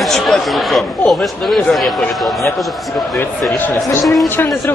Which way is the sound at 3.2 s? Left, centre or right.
Left.